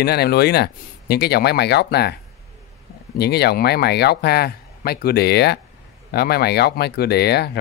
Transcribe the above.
Anh em lưu ý nè, những cái dòng máy mài góc nè, những cái dòng máy mài góc ha, máy cưa đĩa đó, máy mài góc, máy cưa đĩa.